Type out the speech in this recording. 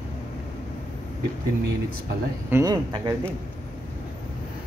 15 minutes pala eh. Tagal din.